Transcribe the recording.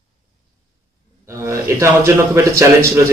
এটা আমার জন্য খুব একটা চ্যালেঞ্জ ছিল যে।